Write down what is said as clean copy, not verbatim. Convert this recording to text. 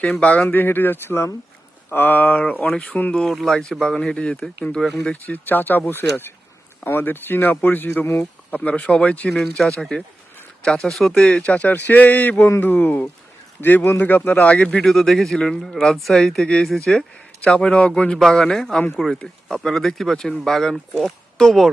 আমি বাগান দিয়ে হেঁটে যাচ্ছিলাম আর অনেক সুন্দর লাগছে বাগান হেঁটে যেতে, কিন্তু এখন দেখছি চাচা বসে আছে, আমাদের চীনা পরিচিত মুখ, আপনারা সবাই চিনেন চাচাকে। চাচার সাথে চাচার সেই বন্ধু, যে বন্ধুকে আপনারা আগের ভিডিওতে দেখেছিলেন, রাজশাহী থেকে এসেছে চাঁপাইনবাবগঞ্জ বাগানে আম কুড়াইতে। আপনারা দেখতে পাচ্ছেন বাগান কত বড়।